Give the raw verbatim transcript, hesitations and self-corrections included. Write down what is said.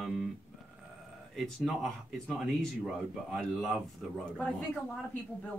Um, uh, it's not a, it's not an easy road, but I love the road I'm on. But I think a lot of people, Bill,